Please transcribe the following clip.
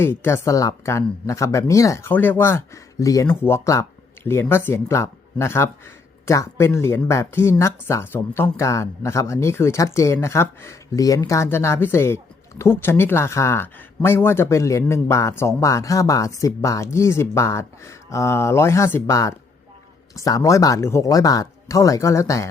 จะสลับกันนะครับ แบบนี้แหละเขาเรียกว่าเหรียญหัวกลับ เหรียญพระเศียรกลับนะครับ จะเป็นเหรียญแบบที่นักสะสมต้องการนะครับ อันนี้คือชัดเจนนะครับ เหรียญกาญจนาภิเษกทุกชนิดราคา ไม่ว่าจะเป็นเหรียญ1บาท 2 บาท 5 บาท 10 บาท 20 บาท150 บาท 300 บาทหรือ 600 บาท เท่าไหร่ก็แล้วแต่